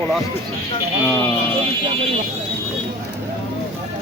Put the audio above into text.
আসতেছে।